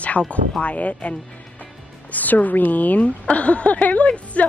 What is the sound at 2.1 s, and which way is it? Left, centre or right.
A woman's voice, left.